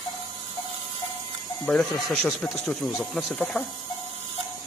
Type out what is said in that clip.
Bilateral sagittal split osteotomy بالظبط، نفس الفتحة.